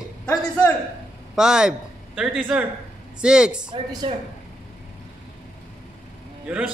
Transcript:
30, sir. 5. 30, sir. 6. 30, sir.